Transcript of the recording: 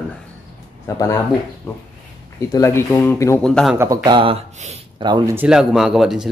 Sa Panabo, no? Ito lagi kong pinupuntahan kapag ka round din sila, gumagawa din sila.